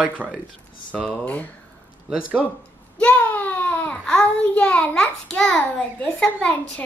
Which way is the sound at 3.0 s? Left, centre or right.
Centre.